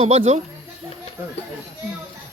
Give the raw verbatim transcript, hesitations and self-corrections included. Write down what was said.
Ban zung.